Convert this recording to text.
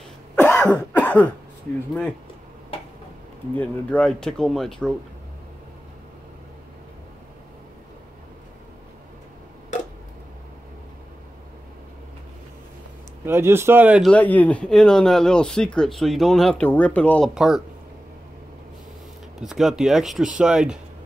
Excuse me. I'm getting a dry tickle in my throat. I just thought I'd let you in on that little secret so you don't have to rip it all apart. It's got the extra side.